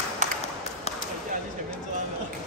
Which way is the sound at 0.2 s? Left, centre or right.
Right.